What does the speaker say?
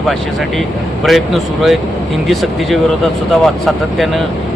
भाषेसाठी प्रयत्न सुरू आहेत. हिंदी सक्तीच्या विरोधात सुद्धा सातत्यानं.